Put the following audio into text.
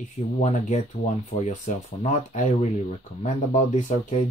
If you want to get one for yourself or not, I really recommend about this arcade.